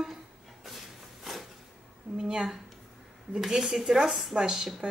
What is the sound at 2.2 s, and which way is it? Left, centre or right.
Speech, centre.